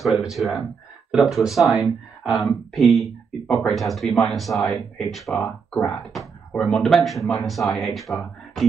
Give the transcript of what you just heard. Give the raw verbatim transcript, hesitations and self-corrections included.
Squared over two m, that up to a sign, um, P, the operator has to be minus I h bar grad, or in one dimension, minus I h bar d.